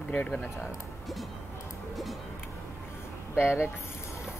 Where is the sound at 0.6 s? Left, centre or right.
Centre.